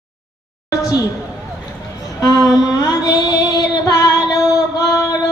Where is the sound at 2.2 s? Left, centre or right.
Left.